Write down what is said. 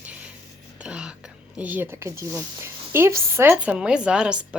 Так, є таке діло. І все це ми зараз.